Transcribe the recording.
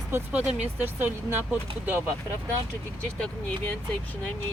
Pod spodem jest też solidna podbudowa, prawda? Czyli gdzieś tak mniej więcej przynajmniej.